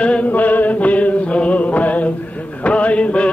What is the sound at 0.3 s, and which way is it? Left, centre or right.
Music, left.